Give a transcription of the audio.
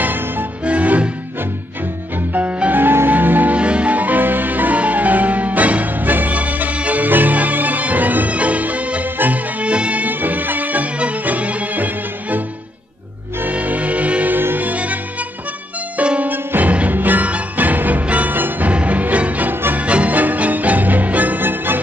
(no speech)